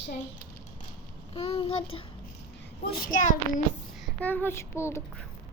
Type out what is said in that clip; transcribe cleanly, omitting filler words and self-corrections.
Şey. Hadi. Hoş geldiniz. Ha, hoş bulduk.